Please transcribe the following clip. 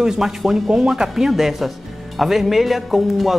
Smartphone com uma capinha dessas. A vermelha com o